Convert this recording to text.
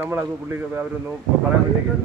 നമ്മളത് പുള്ളി അവരൊന്നും പറയാൻ വേണ്ടി.